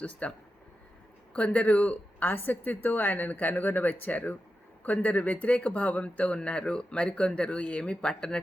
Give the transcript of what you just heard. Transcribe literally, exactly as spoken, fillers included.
చూస్తాం. కొందరు ఆసక్తితో ఆయనను కనుగొనవచ్చారు, కొందరు వ్యతిరేక భావంతో ఉన్నారు, మరికొందరు ఏమీ పట్టనట్టు.